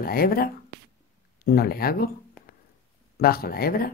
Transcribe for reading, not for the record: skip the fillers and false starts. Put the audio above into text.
La hebra, no le hago, bajo la hebra.